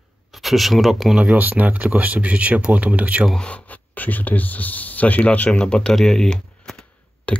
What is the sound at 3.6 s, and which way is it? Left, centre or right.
Speech, left.